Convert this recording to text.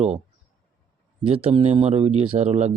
જો તમને અમારો વીડિયો સારો લાગે.